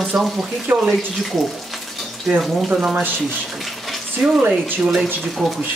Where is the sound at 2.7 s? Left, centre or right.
Right.